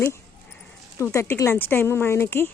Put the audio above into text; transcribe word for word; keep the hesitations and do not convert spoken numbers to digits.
Two థర్టీకి lunch time మా ఆయనకి.